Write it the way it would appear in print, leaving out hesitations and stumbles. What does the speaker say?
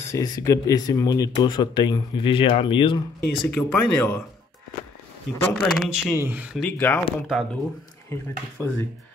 Esse monitor só tem VGA mesmo. Esse aqui é o painel, ó. Então, pra gente ligar o computador, a gente vai ter que fazer?